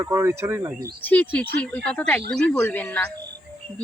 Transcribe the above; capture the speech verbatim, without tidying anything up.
করার ইচ্ছা নেই নাকি? ছি ছি ছি, ওই কথা তো একদমই বলবেন না।